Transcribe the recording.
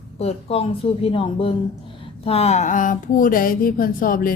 เปิดกล้องสู่พี่น้องเบิ่ง ถ้าผู้ใดที่เพิ่นชอบเล่น